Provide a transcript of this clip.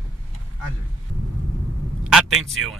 Allora. Attenzione.